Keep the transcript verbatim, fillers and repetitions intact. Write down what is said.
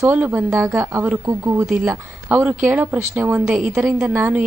ಸೋಲು ಬಂದಾಗ ಅವರು ಕುಗ್ಗುವುದಿಲ್ಲ. ಅವರು ಕೇಳೋ ಪ್ರಶ್ನೆ ಒಂದೇ, ಇದರಿಂದ ನಾನು.